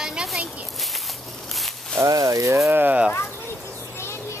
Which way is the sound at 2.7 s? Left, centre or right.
Right.